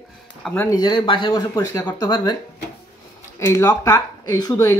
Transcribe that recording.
আপনারা নিজেরাই বাসায় বসে পরিষ্কার করতে পারবেন। এই লকটা, এই শুধু এই।